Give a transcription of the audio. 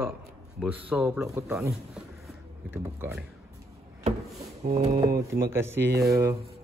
Besar pula kotak ni. Kita buka ni. Oh, terima kasih ya.